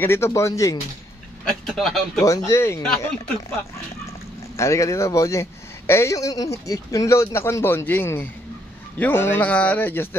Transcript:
Dito, Bonjing. Ay, Bonjing. Nauntog pa. Halika dito, Bonjing. Eh, yung load na kon, Bonjing. Yung naka-register.